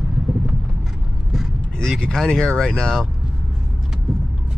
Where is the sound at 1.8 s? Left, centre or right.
Centre.